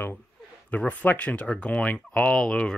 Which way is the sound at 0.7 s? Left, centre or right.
Left.